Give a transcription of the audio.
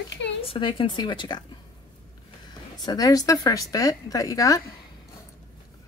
So they can see what you got. So there's the first bit that you got.